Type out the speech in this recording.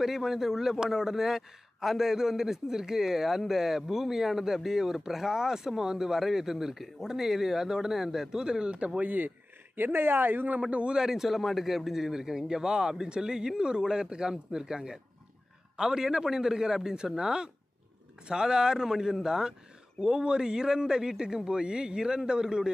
பெரிய மனிதர் உள்ளே போன உடனே அந்த இது வந்து என்ன செஞ்சிருக்கு, அந்த பூமியானது அப்படியே ஒரு பிரகாசமாக வந்து வரவே தந்திருக்கு. உடனே இது அந்த உடனே அந்த தூதர்கள்ட்ட போய், என்னையா இவங்களை மட்டும் ஊதாரின்னு சொல்ல மாட்டேக்கு அப்படின்னு சொல்லியிருந்திருக்காங்க. இங்கே வா அப்படின்னு சொல்லி இன்னொரு உலகத்தை காமிச்சிருக்காங்க. அவர் என்ன பண்ணியிருந்திருக்காரு அப்படின்னு சொன்னால், சாதாரண மனிதன் தான். ஒவ்வொரு இறந்த வீட்டுக்கும் போய் இறந்தவர்களுடைய